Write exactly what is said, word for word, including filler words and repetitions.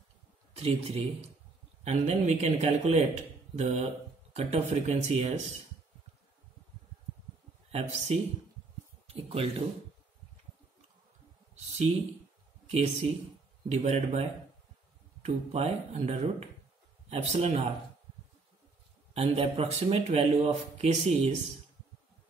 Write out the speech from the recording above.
three three, and then we can calculate the cutoff frequency as F C equal to C K C divided by two pi under root epsilon r, and the approximate value of K C is.